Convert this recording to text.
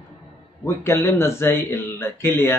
واتكلمنا إزاي الكلية.